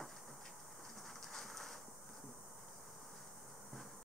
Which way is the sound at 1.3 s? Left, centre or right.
Centre.